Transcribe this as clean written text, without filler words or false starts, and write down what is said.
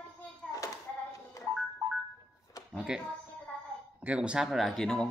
Ok, cái con sáp nó ra kia nó.